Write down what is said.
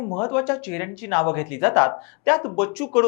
महत्वाच्या चेहऱ्यांची नावं घेतली जातात, त्यात बच्चू कडू.